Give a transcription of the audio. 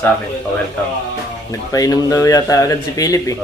Sa amin, pa-welcome. Nagpainom daw yata agad si Philip eh.